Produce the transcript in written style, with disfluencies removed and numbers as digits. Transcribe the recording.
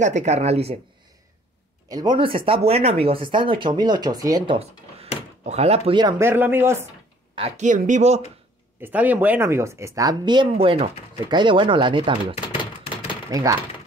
Carnal, dice. El bonus está bueno, amigos. Está en 8800. Ojalá pudieran verlo, amigos. Aquí en vivo. Está bien bueno, amigos. Está bien bueno. Se cae de bueno, la neta, amigos. Venga.